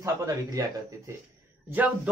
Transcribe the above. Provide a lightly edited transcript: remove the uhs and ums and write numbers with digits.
विस्थापन अभिक्रिया कहते थे। जब